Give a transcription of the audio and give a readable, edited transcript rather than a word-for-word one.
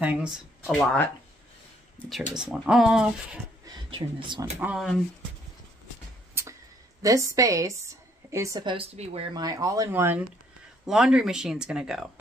Things a lot. Turn this one off, turn this one on. This space is supposed to be where my all-in-one laundry machine's going to go.